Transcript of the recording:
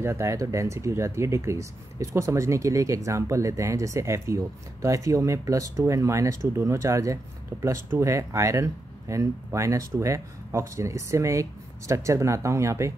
जाता है तो डेंसिटी हो जाती है डिक्रीज। इसको समझने के लिए एक एग्जांपल लेते हैं, जैसे FeO। तो FeO में +2 एंड -2 दोनों चार्ज है, तो +2 है आयरन एंड -2 है ऑक्सीजन। इससे मैं एक स्ट्रक्चर बनाता हूँ यहाँ पे।